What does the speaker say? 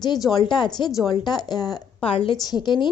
যে জলটা আছে জলটা পারলে ছেঁকে নিন।